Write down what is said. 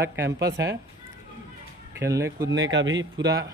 Campus है, खेलने कूदने का भी पूरा।